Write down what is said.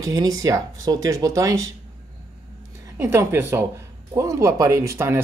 Que reiniciar. Soltei os botões. Então, pessoal, quando o aparelho está